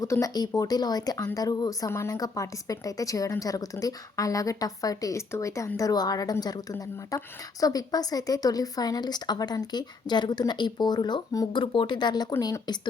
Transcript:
జరుగుతున్న ఈ పోటీలో అయితే అందరూ సమానంగా పార్టిసిపేట్ అయితే చేయడం జరుగుతుంది. అలాగే టఫ్ ఫైట్ ఇస్తూ అయితే అందరూ ఆడడం జరుగుతుందన్నమాట. So big boss అయితే తొలి ఫైనలిస్ట్ అవ్వడానికి జరుగుతున్న ఈ పోరులో ముగ్గురు పోటీదారులకు నేను ఇస్తూ.